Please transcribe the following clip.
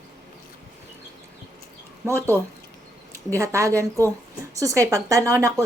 Mao to, gihatagan ko. Sus, kay pagtan-aw nako.